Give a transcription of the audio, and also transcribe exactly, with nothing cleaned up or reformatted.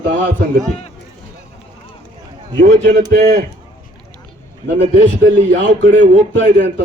ಸಂಗತಿ. ಯುವ ಜನತೆ ನನ್ನ ದೇಶದಲ್ಲಿ ಯಾವ ಕಡೆ ಹೋಗ್ತಾ ಇದೆ ಅಂತ.